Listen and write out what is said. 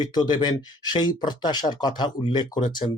দেবেন সেই প্রত্যাশার কথা উল্লেখ করেছেন।